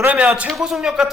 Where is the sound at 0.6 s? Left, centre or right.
Centre.